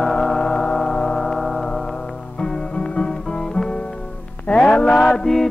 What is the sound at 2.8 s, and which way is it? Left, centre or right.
Guitar, centre.